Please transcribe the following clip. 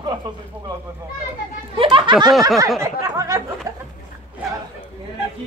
Azt mondta, hogy foglalkozzon vele.